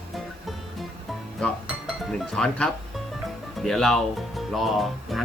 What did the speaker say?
ก็ 1 ช้อนครับ เดี๋ยวเรารอน้ำ